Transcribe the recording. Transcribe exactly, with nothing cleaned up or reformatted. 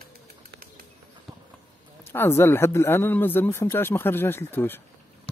مازال لحد الآن أنا مازال ما فهمت علاش ما خرجهاش لل touche.